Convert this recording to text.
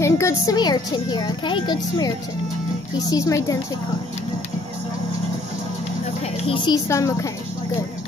Good Samaritan here, okay? Good Samaritan. He sees my dented car. Okay, he sees them, okay, good.